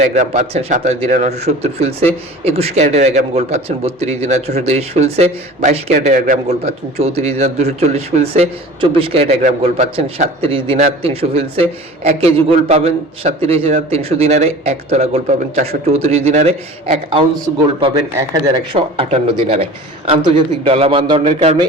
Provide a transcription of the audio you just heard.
1 গ্রাম পাচ্ছেন 27 দিনার 970 ফিলসে, 21 ক্যারেটের 1 গ্রাম গোল্ড পাচ্ছেন 32 দিনার 630 ফিলসে, 22 ক্যারেটের 1 গ্রাম গোল্ড পাচ্ছেন 34 দিনার 240 ফিলসে, 24 ক্যারেট 1 গ্রাম গোল্ড পাচ্ছেন 37 দিনার 300 ফিলসে, 1 কেজি গোল্ড পাবেন 37,300 দিনারে, 1 তোলা গোল্ড পাবেন 434 দিনারে, 1 আউন্স গোল্ড পাবেন 1158 দিনারে। আন্তর্জাতিক ডলার মানদণ্ডের কারণে।